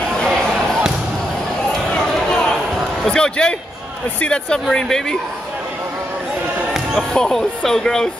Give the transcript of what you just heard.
Let's go, Jay. Let's see that submarine, baby. Oh, so gross.